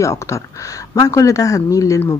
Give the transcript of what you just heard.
أكتر. مع كل ده هنميل.